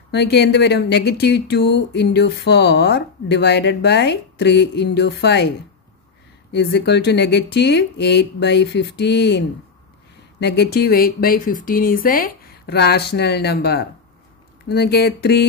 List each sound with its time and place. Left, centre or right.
0.1 s speech: left
6.5 s speech: left
10.4 s speech: left